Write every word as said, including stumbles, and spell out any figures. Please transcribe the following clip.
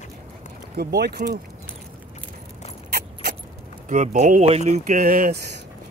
Good boy, crew. Good boy, Lucas.